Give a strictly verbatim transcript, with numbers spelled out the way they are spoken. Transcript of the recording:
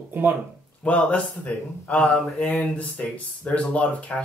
困るの？ Well, that's the thing. Um, in the States, there's a lot of cash.